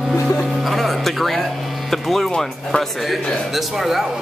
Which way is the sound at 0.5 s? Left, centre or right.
Centre.